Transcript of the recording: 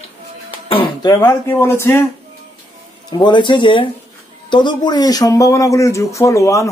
তো এবার কি বলেছে? বলেছে যে তদুপরি এই সম্ভাবনাগুলির যোগফল 1।